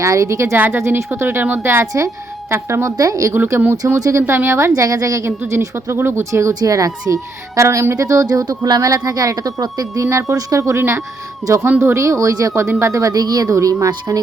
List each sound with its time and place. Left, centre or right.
0.0 s speech: right
0.5 s a woman's voice: right
3.0 s speech: right
3.3 s a woman's voice: right
3.9 s speech: right
4.3 s a woman's voice: right
4.7 s speech: right
5.5 s a woman's voice: right
6.5 s speech: right